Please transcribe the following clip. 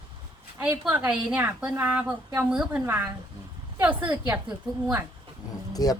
ไอ้พวกไอ้เนี่ยเพิ่นว่าพวกเจ้ามือเพิ่นว่า เจ้าซื้อเกียบถือทุกงวด เกือบ